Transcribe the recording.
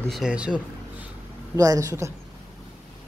दिइसकेको छु। लु आएर सुत।